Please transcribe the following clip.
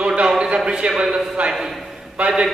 No doubt is appreciable in the society by the.